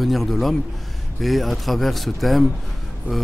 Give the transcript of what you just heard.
De l'homme. Et à travers ce thème,